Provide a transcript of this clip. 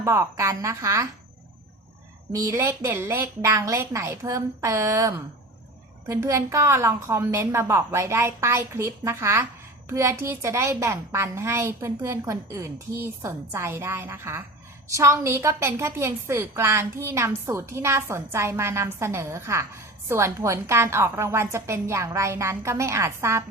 บอกกันนะคะ มีเลขเด่นเลขดังเลขไหนเพิ่มเติม เพื่อนๆก็ลองคอมเมนต์มาบอกไว้ได้ใต้คลิปนะคะ เพื่อที่จะได้แบ่งปันให้เพื่อนๆคนอื่นที่สนใจได้นะคะ ช่องนี้ก็เป็นแค่เพียงสื่อกลางที่นำสูตรที่น่าสนใจมานำเสนอค่ะ ส่วนผลการออกรางวัลจะเป็นอย่างไรนั้นก็ไม่อาจทราบ